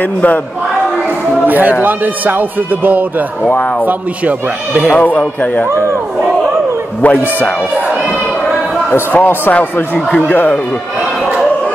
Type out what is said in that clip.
In the... Yeah. Headlanded south of the border. Wow. Family show, Brett. Behave. Oh, okay, yeah. Way south. As far south as you can go.